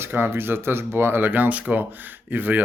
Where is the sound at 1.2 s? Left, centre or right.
Right.